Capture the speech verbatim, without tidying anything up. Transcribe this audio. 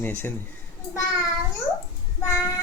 છે ને.